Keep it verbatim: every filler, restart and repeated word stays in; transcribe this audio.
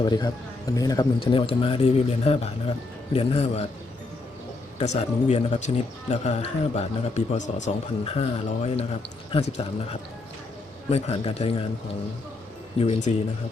สวัสดีครับ วันนี้นะครับหนุ่ม Channel จะมารีวิวเหรียญห้าบาทนะครับเหรียญห้าบาท กษัตริย์หมุนเวียนนะครับ ชนิดราคา ห้า บาทนะครับ ปีพศ สองพันห้าร้อยนะครับห้าสิบสาม นะครับ ไม่ผ่านการใช้งานของ ยู เอ็น ซี นะครับ